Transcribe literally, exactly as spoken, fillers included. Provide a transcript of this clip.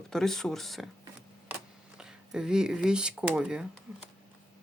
Тобто ресурси. Ві- Військові.